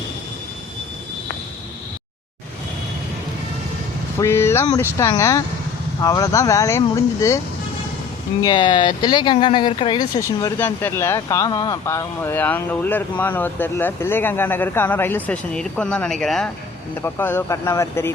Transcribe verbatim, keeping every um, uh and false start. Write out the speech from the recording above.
ஃபுல்லாக முடிச்சிட்டாங்க. அவ்வளோதான், வேலையே முடிஞ்சுது. இங்கே தில்லை கங்கா நகருக்கு ரயில்வே ஸ்டேஷன் வருதான்னு தெரில, காணோம். நான் பார்க்கும்போது அங்கே உள்ளே இருக்குமான்னு ஒரு தெரில. தில்லை கங்கா நகருக்கு ஆனால் ரயில்வே ஸ்டேஷன் இருக்கும்னு தான் நினைக்கிறேன். இந்த பக்கம் ஏதோ கட்டினா வேறு தெரியுது.